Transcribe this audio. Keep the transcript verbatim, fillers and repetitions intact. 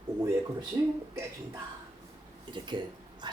오의 그릇이 깨진다. 이렇게.